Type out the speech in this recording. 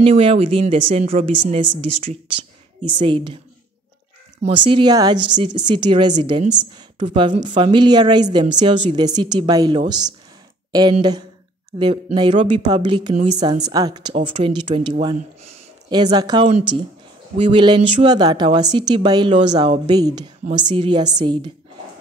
Anywhere within the Central Business District, he said. Mosiria urged city residents to familiarize themselves with the city bylaws and the Nairobi Public Nuisance Act of 2021. As a county, we will ensure that our city bylaws are obeyed, Mosiria said.